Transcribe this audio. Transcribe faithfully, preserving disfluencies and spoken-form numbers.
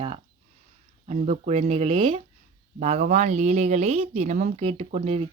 அன்பு குழந்தைகளே, பகவான் லீலைகளை தினமும் கேட்டுக்கொண்டிருக்கிறீர்கள்.